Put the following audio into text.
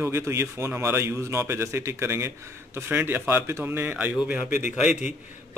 होगी तो ये फ़ोन हमारा यूज़ now पे जैसे टिक करेंगे तो फ्रेंड FRP तो हमने I hope यहाँ पे दिखाई थी।